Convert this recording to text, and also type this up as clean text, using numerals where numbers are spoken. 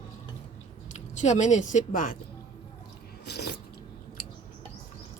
เชื่อไหมเนี่ย10 บาท